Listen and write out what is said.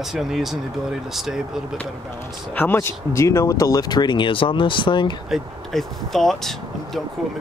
On these and the ability to stay a little bit better balanced. How much do you know what the lift rating is on this thing? I thought, don't quote me,